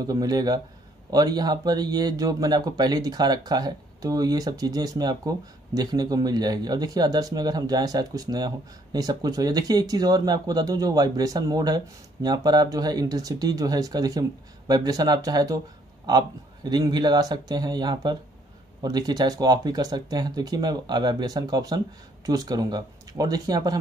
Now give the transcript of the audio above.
को मिलेगा। और यहाँ पर ये जो मैंने आपको पहले ही दिखा रखा है, तो ये सब चीज़ें इसमें आपको देखने को मिल जाएगी। और देखिए अदर्स में अगर हम जाएं शायद कुछ नया हो, नहीं सब कुछ हो। देखिए एक चीज़ और मैं आपको बता दूं, जो वाइब्रेशन मोड है यहाँ पर आप जो है इंटेंसिटी जो है इसका देखिए वाइब्रेशन आप चाहे तो आप रिंग भी लगा सकते हैं यहाँ पर, और देखिए चाहे इसको ऑफ भी कर सकते हैं। देखिए मैं वाइब्रेशन का ऑप्शन चूज़ करूँगा। और देखिए यहाँ पर हम